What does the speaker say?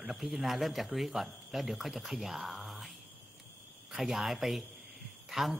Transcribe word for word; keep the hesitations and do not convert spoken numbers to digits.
เราพิจารณาเริ่มจากตรงนี้ก่อน แล้วเดี๋ยวเขาจะขยาย ขยายไป ทั้ง